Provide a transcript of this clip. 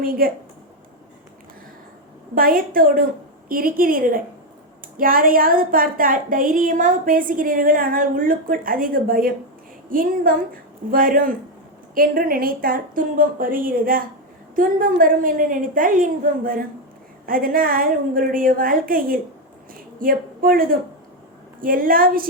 மிக பயத்தோடும் இருக்கிறீர்கள். யாரையாவது பார்த்தால் தைரியமாக பேசுகிறீர்கள், ஆனால் உள்ளுக்குள் அதிக பயம். இன்பம் வரும் என்று நினைத்தால் துன்பம் வருகிறதா? துன்பம் வரும் என்று நினைத்தால் இன்பம் வரும். அதனால் உங்களுடைய வாழ்க்கையில் எப்பொழுதும் எல்லா விஷய